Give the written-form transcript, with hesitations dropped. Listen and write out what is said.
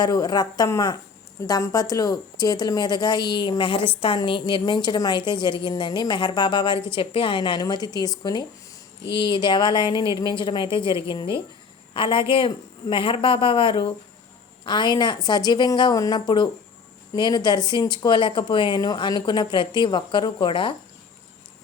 రత్తమ్మ దంపతులు చేతుల మీదుగా ఈ మెహరిస్తాన్ని నిర్మించడం అయితే జరిగిందండి. మెహర్ బాబా వారికి చెప్పి ఆయన అనుమతి తీసుకుని ఈ దేవాలయాన్ని నిర్మించడం అయితే జరిగింది. అలాగే మెహర్ బాబా వారు ఆయన సజీవంగా ఉన్నప్పుడు నేను దర్శించుకోలేకపోయాను అనుకున్న ప్రతి ఒక్కరూ కూడా.